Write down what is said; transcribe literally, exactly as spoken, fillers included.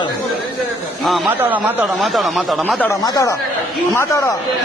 ಹಾ, ಮಾತಾಡ ಮಾತಾಡ ಮಾತಾಡ ಮಾತಾಡ ಮಾತಾಡ ಮಾತಾಡ ಮಾತಾಡ.